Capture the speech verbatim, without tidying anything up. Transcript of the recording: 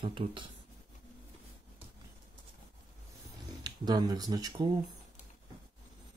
Тут данных значков.